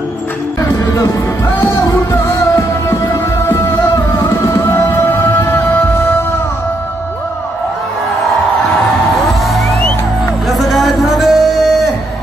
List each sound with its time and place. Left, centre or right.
0.6 s music: left
4.7 s music: left
9.5 s music: centre